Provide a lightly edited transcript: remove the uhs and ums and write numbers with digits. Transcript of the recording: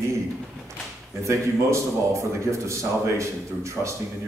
Need. And thank you most of all for the gift of salvation through trusting in your